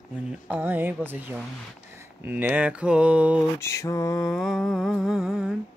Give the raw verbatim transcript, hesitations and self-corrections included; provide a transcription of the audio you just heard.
When I was a young Neko-chan.